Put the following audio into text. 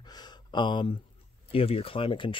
You have your climate control.